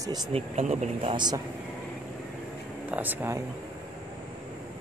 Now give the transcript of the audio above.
Snake plant o baling taas ah. Taas kayo.